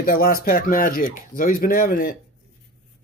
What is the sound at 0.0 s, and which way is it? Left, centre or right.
Speech, left.